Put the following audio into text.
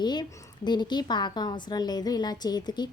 దీనికి పాకం అవసరం లేదు. ఇలా చేతికి.